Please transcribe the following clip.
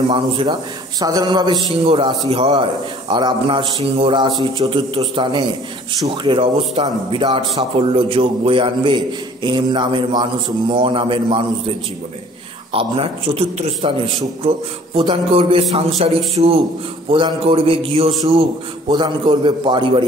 মানুষেরা সাধারণভাবে সিংহ রাশি হয়। আর আপনার সিংহ রাশি চতুর্থ স্থানে শুক্রের অবস্থান বিরাট সাফল্য যোগ বয়ে আনবে এম নামের মানুষ ম নামের মানুষদের জীবনে। আপনার চতুর্থ স্থানে শুক্র প্রদান করবে সাংসারিক সুখ, প্রদান করবে গৃহ সুখ, প্রদান করবে পারিবারিক।